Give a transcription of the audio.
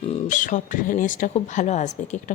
সফটনেসটা খুব ভালো আসবে কেকটা।